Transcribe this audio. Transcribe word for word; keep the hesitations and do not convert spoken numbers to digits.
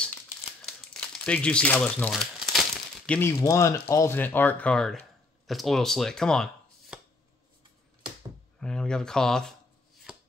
Big Juicy Eleanor. Give me one alternate art card that's oil slick. Come on. And we got a Koth.